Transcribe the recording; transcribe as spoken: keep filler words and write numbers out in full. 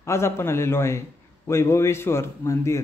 आज आपण आलेलो आहे वैभवेश्वर मंदिर.